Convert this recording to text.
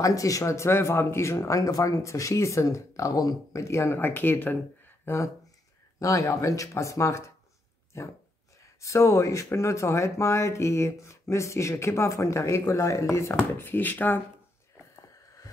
20 vor 12 haben die schon angefangen zu schießen, darum mit ihren Raketen. Ja. Naja, wenn es Spaß macht. Ja. So, ich benutze heute mal die mystische Kipper von der Regula Elisabeth Fiechter.